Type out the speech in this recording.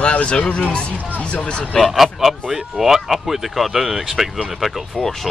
That was our rules. He's obviously played. I put the car down and expected them to pick up 4, so.